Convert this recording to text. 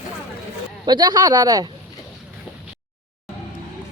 Baja ha ra re.